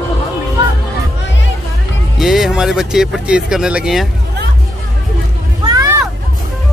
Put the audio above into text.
ये हमारे बच्चे परचेज करने लगे हैं।